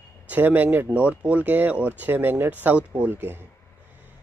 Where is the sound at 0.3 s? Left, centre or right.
Right.